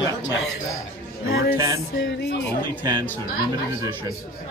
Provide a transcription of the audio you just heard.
Left. There were 10, so neat. Only 10, so limited edition.